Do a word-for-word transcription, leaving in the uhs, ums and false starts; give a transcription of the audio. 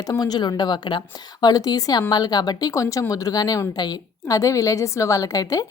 ముంజులు ఉండవు అక్కడ. వాళ్ళు తీసి అమ్మాలి కాబట్టి కొంచెం ముదురుగానే ఉంటాయి. అదే విలేజెస్లో వాళ్ళకైతే.